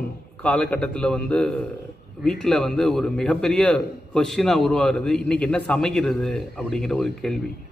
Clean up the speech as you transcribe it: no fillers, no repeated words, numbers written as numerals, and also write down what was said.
காலகட்டத்தில் வந்து வீட்டில் வந்து ஒரு மிகப்பெரிய கொஷினாக உருவாகிறது, இன்றைக்கி என்ன சமைக்கிறது அப்படிங்கிற ஒரு கேள்வி.